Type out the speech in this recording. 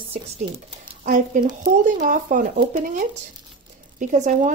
16th. I've been holding off on opening it because I want